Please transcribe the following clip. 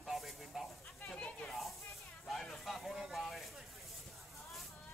包卖几包？这无骨头，来200块拢有的。